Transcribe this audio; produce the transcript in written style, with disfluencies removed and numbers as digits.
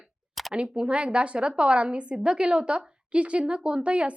आणि पुन्हा एकदा शरद पवारांनी सिद्ध केलं होतं की चिन्ह कोणतंही असो.